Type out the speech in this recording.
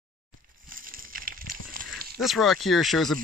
This rock here shows a